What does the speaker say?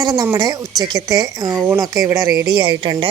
അന്നേരം നമ്മുടെ ഉച്ചക്കത്തെ ഊണൊക്കെ ഇവിടെ റെഡി ആയിട്ടുണ്ട്.